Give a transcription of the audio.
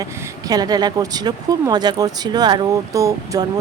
খেলা টেলা করছিল, খুব মজা করছিল। আর ও তো জন্ম।